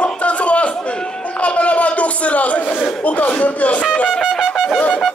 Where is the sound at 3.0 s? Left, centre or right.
Left.